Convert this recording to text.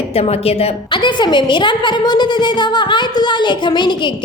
വ്യക്തമാക്കിയത്. അതേസമയം ഇറാൻ പരമോന്നത നേതാവ് ആയത്തുള്ള അലി ഖമേനിക്ക്